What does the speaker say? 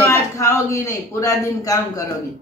आज खाओगी नहीं, पूरा दिन काम करोगी।